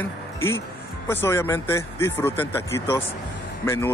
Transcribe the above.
Y pues obviamente disfruten taquitos, menudo.